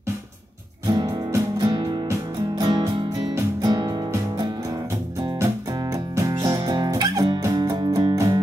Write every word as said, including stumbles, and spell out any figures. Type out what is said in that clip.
(no speech)